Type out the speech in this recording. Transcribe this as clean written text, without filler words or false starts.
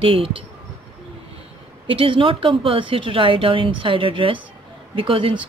Date. It is not compulsory to write down inside address because in